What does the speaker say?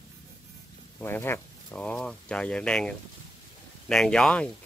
Các bạn thấy không? Đó, trời giờ đang gió.